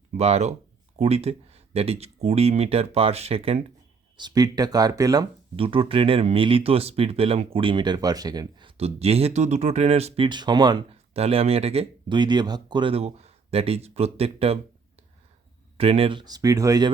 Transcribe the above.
12, 20-তে, that is 20 metre per second. স্পিডটা কার পেলাম? দুটো ট্রেনের মিলিত স্পিড পেলাম 20 metre per second. তো যেহেতু দুটো ট্রেনের স্পিড সমান, তাহলে আমি এটাকে 2 দিয়ে ভাগ করে দেবো। That is প্রত্যেকটা ট্রেনের স্পিড হয়ে যাবে।